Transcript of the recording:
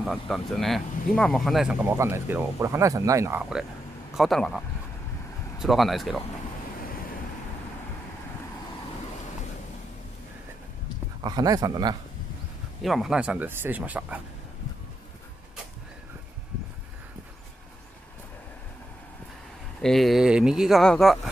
だったんですよね。今も花屋さんかもわかんないですけど、これ花屋さんないな、これ。変わったのかな、ちょっとわかんないですけど。あ、花屋さんだな。今も花屋さんです。失礼しました。右側が